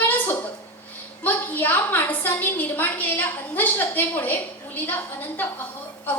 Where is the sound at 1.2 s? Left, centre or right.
Left.